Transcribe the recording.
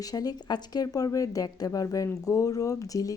শালিক। আজকের পর্বে দেখতে পারবেন গৌরব ঝিলিক।